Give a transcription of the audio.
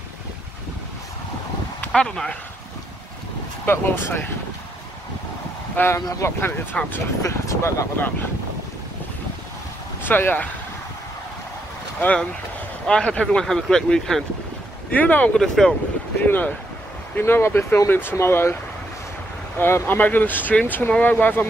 I don't know. But we'll see. I've got plenty of time to work that one out. So yeah. I hope everyone has a great weekend. You know I'm going to film. You know. You know I'll be filming tomorrow. Am I going to stream tomorrow while I'm